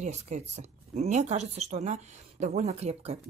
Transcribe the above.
Трескается. Мне кажется, что она довольно крепкая.